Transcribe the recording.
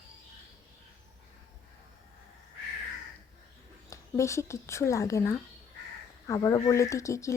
বেশি কিচ্ছু লাগে না। আবারও বলে দিই কী কী।